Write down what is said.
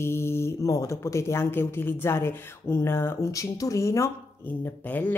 Modo. Potete anche utilizzare un cinturino in pelle.